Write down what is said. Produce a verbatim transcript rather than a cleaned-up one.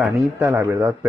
Anita, la verdad.